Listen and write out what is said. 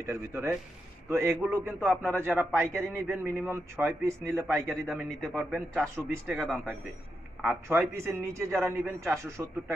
এটার ভিতরে। তো এগুলো কিন্তু আপনারা যারা পাইকারি নেবেন মিনিমাম 6 পিস নিলে পাইকারি দামে নিতে পারবেন, 420 টাকা দাম থাকবে। আর 6 পিসের নিচে যারা নেবেন 470 টাকা।